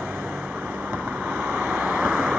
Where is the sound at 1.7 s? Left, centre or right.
Right.